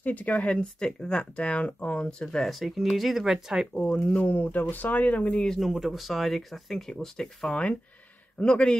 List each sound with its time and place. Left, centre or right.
0.0 s speech: left; by 2.2 s centre
2.2 s speech: centre
3.9 s speech: left
5.6 s speech: centre